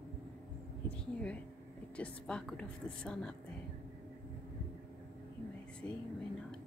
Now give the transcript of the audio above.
You could hear it. It just sparkled off the sun up there. You may see, you may not.